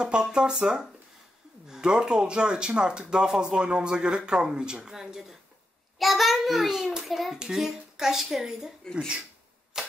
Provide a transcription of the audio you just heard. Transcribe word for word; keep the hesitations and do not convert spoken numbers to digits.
Patlarsa dört olacağı için artık daha fazla oynamamıza gerek kalmayacak. Bence de. Ya ben de oynayayım kere. iki, İki. Kaç kereydi? üç.